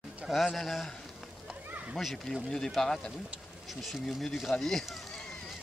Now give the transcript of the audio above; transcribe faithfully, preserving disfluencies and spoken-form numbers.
Ah là là. Et moi j'ai plié au milieu des paras, t'as vu? Je me suis mis au milieu du gravier.